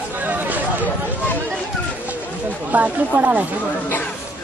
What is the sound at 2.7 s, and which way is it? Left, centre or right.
Speech, right.